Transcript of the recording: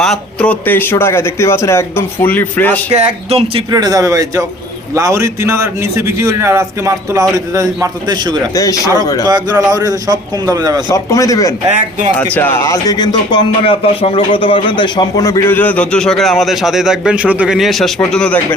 মাত্র 2300 টাকায় দেখতে পাচ্ছেন, একদম ফুললি ফ্রেশ। আজকে একদম চিপ রেটে যাবে ভাই। লাহোরি 3000 নিচে বিক্রি করি না, আর আজকে মাত্র লাহোরি মাত্র 2300 করে। আরো 2300 করে। কয়েক জোড়া লাহোরি আছে, সব কম দামে যাবে আজকে। সব কমে দিবেন? একদম আজকে। আচ্ছা, আজকে কিন্তু কম দামে আপনারা সংগ্রহ করতে পারবেন, তাই সম্পূর্ণ ভিডিও জুড়ে ধৈর্য সহকারে আমাদের সাথেই থাকবেন, শুরু থেকে নিয়ে শেষ পর্যন্ত দেখবেন।